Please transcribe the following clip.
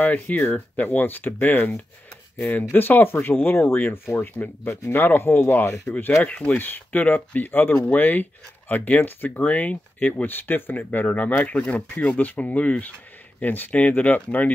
Right here that wants to bend, and this offers a little reinforcement, but not a whole lot. If it was actually stood up the other way against the grain, it would stiffen it better. And I'm actually going to peel this one loose and stand it up 90